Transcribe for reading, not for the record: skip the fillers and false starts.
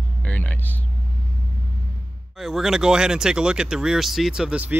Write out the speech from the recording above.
Very nice. All right, we're gonna go ahead and take a look at the rear seats of this vehicle.